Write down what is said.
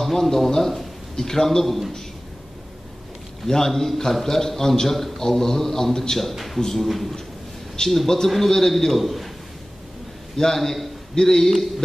Rahman da ona ikramda bulunur. Yani kalpler ancak Allah'ı andıkça huzuru bulur. Şimdi Batı bunu verebiliyor. Yani bireyi